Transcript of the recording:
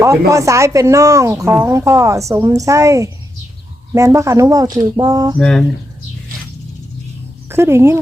อ๋อพ่อสายเป็นน้องของพ่อสมชัยแม่นบ่คะหนูเว้าถูกบ่ แม่น คือได้ยิน